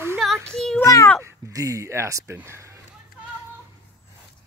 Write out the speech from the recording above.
Knock you out. The aspen.